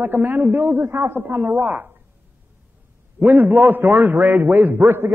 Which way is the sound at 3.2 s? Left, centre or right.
Right.